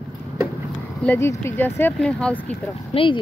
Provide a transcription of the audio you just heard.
लजीज पिज्ज़ा से अपने हाउस की तरफ। नहीं जी।